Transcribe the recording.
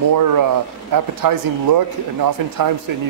More appetizing look, and oftentimes, and